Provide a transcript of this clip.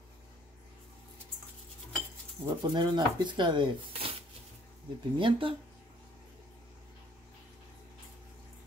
Voy a poner una pizca de pimienta.